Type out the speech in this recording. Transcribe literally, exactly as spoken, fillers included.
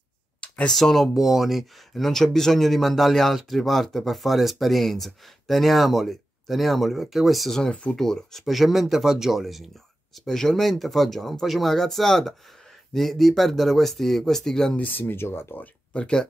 E sono buoni e non c'è bisogno di mandarli a altre parti per fare esperienze. Teniamoli, teniamoli, perché questi sono il futuro, specialmente Fagioli, signore, specialmente Fagioli. Non facciamo una cazzata di, di perdere questi, questi grandissimi giocatori, perché